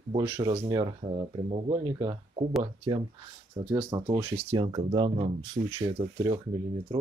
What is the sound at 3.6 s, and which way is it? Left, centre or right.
Speech, centre.